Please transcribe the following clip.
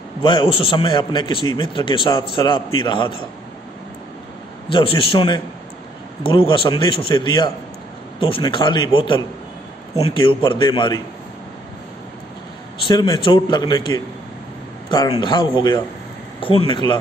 वह उस समय अपने किसी मित्र के साथ शराब पी रहा था। जब शिष्यों ने गुरु का संदेश उसे दिया तो उसने खाली बोतल उनके ऊपर दे मारी। सिर में चोट लगने के कारण घाव हो गया, खून निकला।